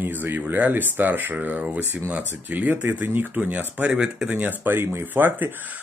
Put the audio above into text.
Заявляли, старше 18 лет, и это никто не оспаривает, это неоспоримые факты.